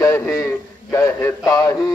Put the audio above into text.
कहे कहता ही।